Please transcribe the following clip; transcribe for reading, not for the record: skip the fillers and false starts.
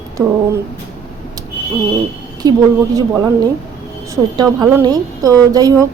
তো কি বলবো, কিছু বলার নেই, শরীরটাও ভালো নেই। তো যাই হোক।